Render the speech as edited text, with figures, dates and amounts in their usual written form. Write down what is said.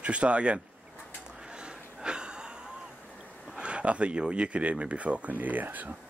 Should we start again? I think you could hear me before, couldn't you? Yeah. So.